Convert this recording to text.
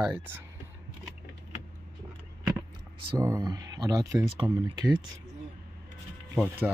Right. So other things communicate, but.